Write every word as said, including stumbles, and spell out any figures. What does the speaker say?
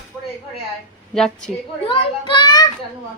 যাচ্ছি।